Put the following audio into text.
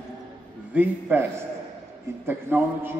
The best in technology.